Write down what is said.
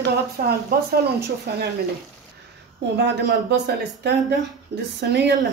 كده هطفي على البصل ونشوف هنعمل إيه. وبعد ما البصل استهدى، دي الصينية اللي.